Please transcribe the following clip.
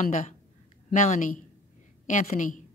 Melanie, Anthony.